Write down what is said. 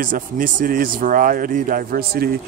Ethnicities, variety, diversity.